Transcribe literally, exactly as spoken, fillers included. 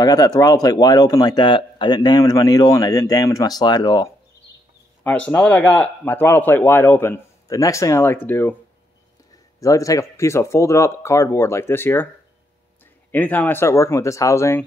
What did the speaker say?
I got that throttle plate wide open like that. I didn't damage my needle and I didn't damage my slide at all. All right, so now that I got my throttle plate wide open, the next thing I like to do is I like to take a piece of folded up cardboard like this here. Anytime I start working with this housing